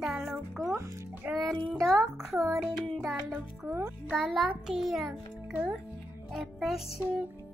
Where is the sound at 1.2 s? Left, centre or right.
Right.